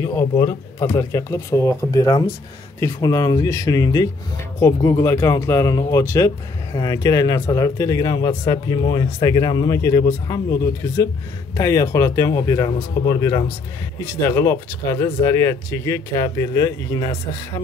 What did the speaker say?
Olib borib, подарка qilib, sovg'a qilib beramiz. Telefonlarimizga shuningdek, xo'p, Google akkauntlarini ochib, kerakli narsalarni Telegram, WhatsApp, Imo, Instagram, nima kerak bo'lsa, hamma yoqda o'tkazib, tayyor holatda ham olib beramiz, olib borib beramiz. Ichida g'ilofi chiqadi, зарядчиги, kabeli, ignasi hamma.